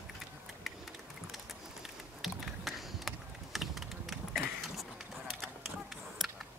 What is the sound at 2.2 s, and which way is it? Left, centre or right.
Computer keyboard, centre.